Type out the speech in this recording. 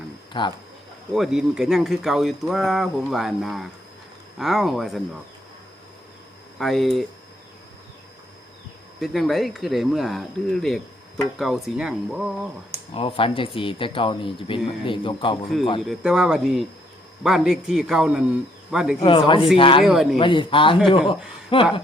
ครับ โอ้ดินก็ยังคือเก่าอยู่ตัวผมว่านะเอ้าว่าซั่นดอก ไอเป็นจังไดคือได้เมื่อหรือเลขตัวเก่าสิยังบ่ อ๋อฝันจังสีแต่เก่านี่จะเป็นเลขตัวเก่าบ่ คือ ลุงก่อน อยู่เด้อแต่ว่าวันนี้บ้านเลขที่เก่านั่นบ้านเลขที่ เออ 24เด้วันนี้ ว่าสิถามอยู่ ว่า